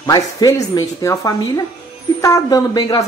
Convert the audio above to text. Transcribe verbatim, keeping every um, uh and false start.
Mas felizmente eu tenho uma família e tá dando bem, graças